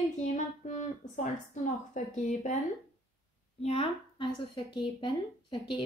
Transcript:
Irgendjemanden sollst du noch vergeben. Ja, also vergeben, vergeben.